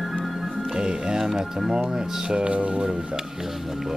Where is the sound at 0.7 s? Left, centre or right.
Centre.